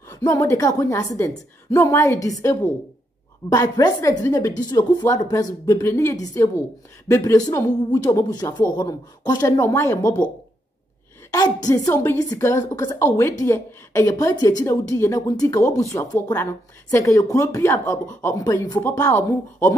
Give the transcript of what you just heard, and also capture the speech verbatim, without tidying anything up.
Na ɔmo de kaa kɔnya accident na ɔmo ayɛ disable. By president ne nya bɛdi so, Akufo Addo pɛ so, bebree ne yɛ disable, bebree so na ɔmo wuwu gya ɔmo abusuafoɔ wɔ hɔnom. Kɔhwɛ na ɔmo ayɛ mmɔbɔ. Ɛde sɛ ɔmo bɛyi sika kasa, ɔwɔ ediɛ ɛyɛ party akyi na wodi yɛ na nti nka wɔabusuafoɔ koraa no, sɛ nka yɛ kuro bi a mpanyinfoɔ papa a ɔmo ɔmo.